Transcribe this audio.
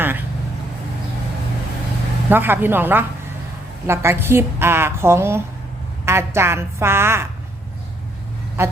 เนาะค่ะพี่น้องเนาะ แล้วก็คลิปของ อาจารย์ฟ้า